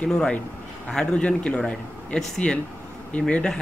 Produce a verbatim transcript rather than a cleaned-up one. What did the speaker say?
Chloride, hydrogen chloride, H C L. He made.